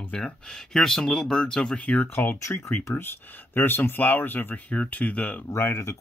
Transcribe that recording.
There. Here's some little birds over here called Treecreepers. There are some flowers over here to the right of the